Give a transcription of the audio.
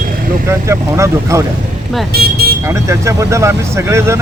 लोकांच्या भावना दुखावल्या आणि त्याच्याबद्दल आम्ही सगळेजण.